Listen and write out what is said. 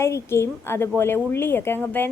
വെള്ളരിക്കയും അതുപോലെ ഉള്ളിയൊക്കെ അങ്ങ്.